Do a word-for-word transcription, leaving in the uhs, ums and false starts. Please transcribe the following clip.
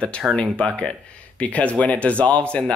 the turning bucket, because when it dissolves in the